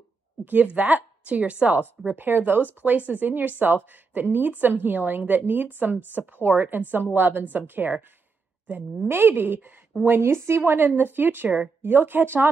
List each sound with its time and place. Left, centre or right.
0.5 s a woman's voice: right
9.0 s speech: right